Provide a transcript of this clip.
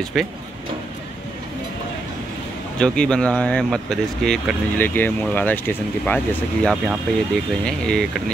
पे, जो कि बन रहा है मध्य प्रदेश के कटनी ज़िले के मुड़वारा स्टेशन के पास। जैसा कि आप यहाँ पे ये देख रहे हैं, ये कटनी।